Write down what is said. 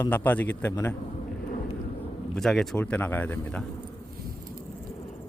나빠지기 때문에 무지하게 좋을 때 나가야 됩니다.